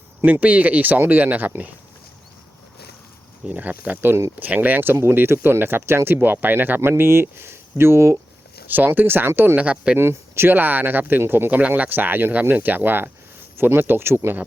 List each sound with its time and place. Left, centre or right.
0.3 s speech: right
3.5 s speech: right
8.6 s speech: right
9.6 s speech: right
10.0 s speech: right